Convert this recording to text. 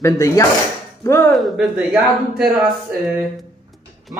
Będę jadł teraz.